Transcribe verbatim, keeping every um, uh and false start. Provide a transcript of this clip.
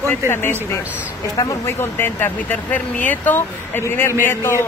Contentísimas. Estamos muy contentas. Mi tercer nieto, el primer, primer nieto.